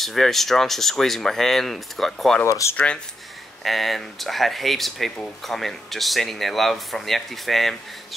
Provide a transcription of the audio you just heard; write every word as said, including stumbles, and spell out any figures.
She's very strong. She was squeezing my hand with like quite a lot of strength. And I had heaps of people comment just sending their love from the Actifam.